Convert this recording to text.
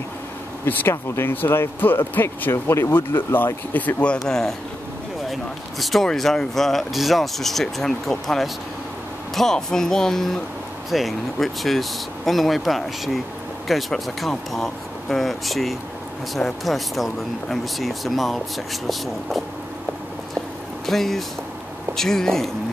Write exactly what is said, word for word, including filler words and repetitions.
With scaffolding, so they've put a picture of what it would look like if it were there. Anyway, the story's over, disastrous trip to Hampton Court Palace, apart from one thing, which is on the way back she goes back to the car park, uh, she has her purse stolen and receives a mild sexual assault. Please tune in.